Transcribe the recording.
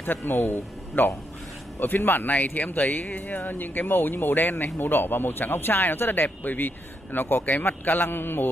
Thất màu đỏ. Ở phiên bản này thì em thấy những cái màu như màu đen này, màu đỏ và màu trắng ngọc trai nó rất là đẹp, bởi vì nó có cái mặt ca lăng màu.